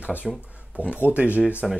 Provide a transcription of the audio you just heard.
Pour protéger sa machine.